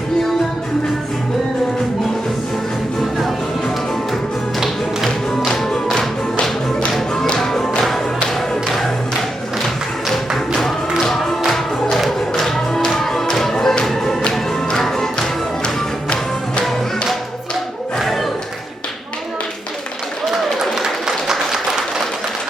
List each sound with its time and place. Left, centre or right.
5.5 s music: centre
7.3 s music: centre
12.4 s music: centre
21.2 s applause: centre